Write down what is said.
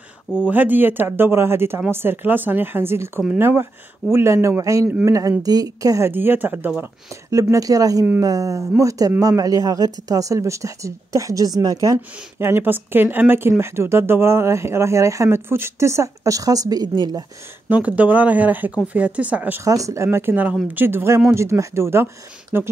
وهديه تاع الدورة هذه تاع master class راني حنزيد لكم نوع ولا نوعين من عندي كهدية تاع الدورة. البنات اللي راهي مهتمة ما عليها غير تتصل باش تحجز مكان، يعني parce que كاين أماكن محدودة. الدورة راهي رايحة ما تفوتش 9 أشخاص بإذن الله. donc الدورة راهي رايح يكون فيها 9 أشخاص، الأماكن راهم جد vraiment جد محدودة. donc.